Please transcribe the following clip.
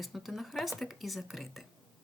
Натиснути на хрестик і закрити.